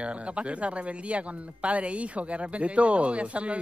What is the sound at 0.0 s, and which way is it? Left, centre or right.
Speech, right.